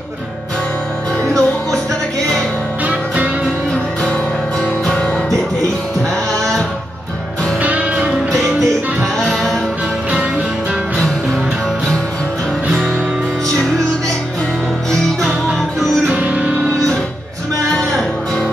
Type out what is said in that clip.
残しただけ。出ていった、出ていった。中年期のブルースマン。